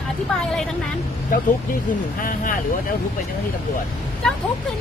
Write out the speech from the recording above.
อธิบายอะไรทั้งนั้น เจ้าทุกข์นี่คือ155หรือว่าเจ้าทุกข์เป็นเจ้าหน้าที่ตำรวจ เจ้าทุกข์คือ